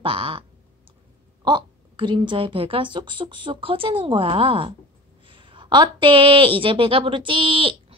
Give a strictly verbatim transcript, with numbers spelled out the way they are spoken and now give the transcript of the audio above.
봐. 어? 그림자의 배가 쑥쑥쑥 커지는 거야. 어때? 이제 배가 부르지?